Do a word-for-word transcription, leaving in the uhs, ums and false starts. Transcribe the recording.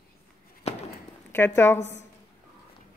quatorze.